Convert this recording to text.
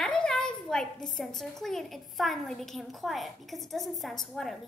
Now that I've wiped the sensor clean, it finally became quiet because it doesn't sense water leaking.